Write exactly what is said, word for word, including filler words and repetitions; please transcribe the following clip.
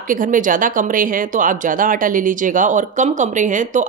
आपके घर में ज़्यादा कमरे हैं तो आप ज़्यादा आटा ले लीजिएगा और कम कमरे हैं तो।